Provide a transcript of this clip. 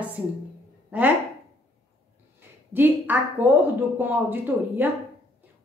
Assim, né? De acordo com a auditoria,